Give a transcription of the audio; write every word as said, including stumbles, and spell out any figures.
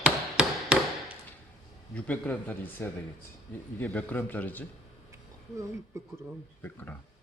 육백 그램짜리 있어야 되겠지. 이, 이게 몇 그램짜리지? 그냥 육백 그램. 육백 그램.